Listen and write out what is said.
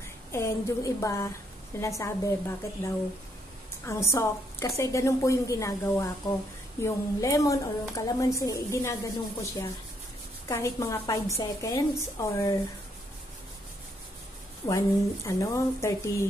And yung iba, sinasabi bakit daw ang soft. Kasi ganun po yung ginagawa ko. Yung lemon o yung kalamansi, ginaganon ko siya. Kahit mga 5 seconds or 1, 30.